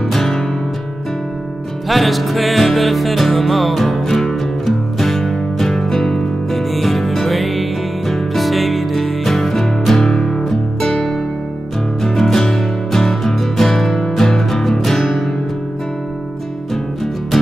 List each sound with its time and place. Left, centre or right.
0.1 s music: centre
1.9 s music: centre
6.7 s music: centre
10.9 s music: centre
16.7 s music: centre